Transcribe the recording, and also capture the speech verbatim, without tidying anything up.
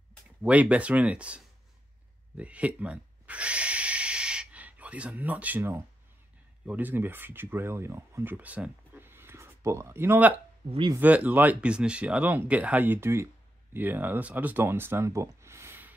Way better in it. The Hitman. Yo, these are nuts, you know. Yo, these are gonna be a future grail, you know, hundred percent. But you know that revert light business, yeah. I don't get how you do it. Yeah, I just, I just don't understand. But.